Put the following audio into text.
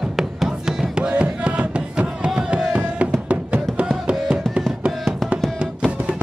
Así juegan mis amores dentro de mi pensamiento.